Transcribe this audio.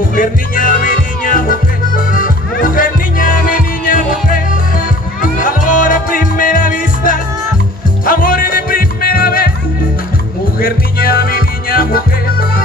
Mujer, niña, mi niña, mujer. Mujer, niña, mi niña, mujer. Amor a primera vista, amor de primera vez. Mujer, niña, mi niña, mujer.